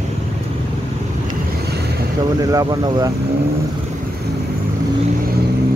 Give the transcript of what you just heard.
Ang 7-Eleven over.